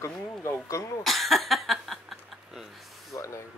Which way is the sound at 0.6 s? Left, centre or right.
Left.